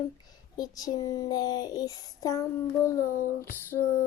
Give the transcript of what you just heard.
İçinde İstanbul olsun.